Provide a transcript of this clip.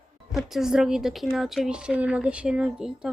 Podczas drogi do kina oczywiście nie mogę się nudzić, to